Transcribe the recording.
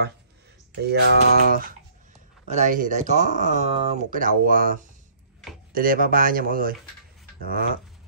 Thì ở đây thì đã có một cái đầu TD33 nha mọi người. Đó.